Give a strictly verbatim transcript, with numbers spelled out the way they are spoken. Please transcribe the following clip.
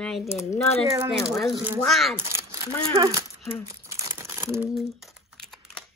I didn't notice Here, let me hold there was some of this. one. Mom.